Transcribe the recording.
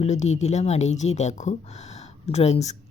দিয়ে দিলাম। আর এই যে দেখো ড্রয়িং।